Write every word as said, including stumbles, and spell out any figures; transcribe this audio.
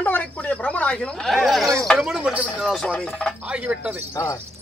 வரக்கூடிய பிரம்மனாகிலும் திருமணம் முடிந்து விட்டதா சுவாமி? ஆகிவிட்டது.